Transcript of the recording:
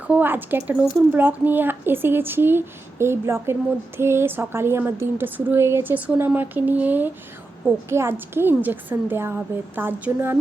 দেখো, আজকে একটা নতুন ব্লগ নিয়ে এসে গেছি। এই ব্লকের মধ্যে সকালেই আমার দিনটা শুরু হয়ে গেছে সোনামাকে নিয়ে। ওকে আজকে ইঞ্জেকশন দেওয়া হবে, তার জন্য আমি।